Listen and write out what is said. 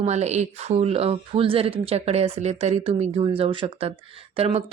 तुम्हाला एक फूल जरी तुमच्याकडे असले तरी तुम्ही घेऊन जाऊ शकतात. तर मग.